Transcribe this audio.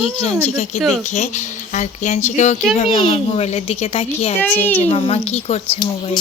ক্রিয়াংশিকাকে দেখে। আর ক্রিয়াংশিকাও কীভাবে আমার মোবাইলের দিকে তাকিয়ে আছে যে মাম্মা কি করছে মোবাইল।